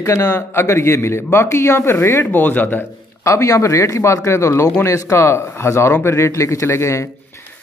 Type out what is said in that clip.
लेकिन अगर ये मिले, बाकी यहाँ पे रेट बहुत ज़्यादा है। अब यहाँ पे रेट की बात करें तो लोगों ने इसका हज़ारों पे रेट लेके चले गए हैं।